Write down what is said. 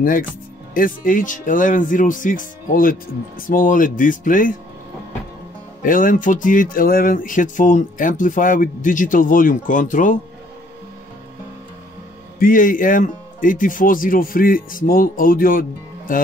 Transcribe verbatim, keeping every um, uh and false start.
Next, S H eleven zero six O L E D, small O L E D display, L M forty-eight eleven headphone amplifier with digital volume control, P A M eighty-four zero three small audio